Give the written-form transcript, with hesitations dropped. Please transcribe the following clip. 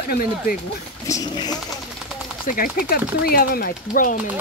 Putting them in the big one. It's like I pick up three of them, I throw them in.